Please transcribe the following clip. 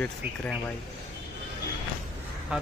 फेंक रहे हैं भाई।